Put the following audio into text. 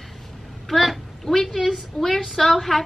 But we're so happy.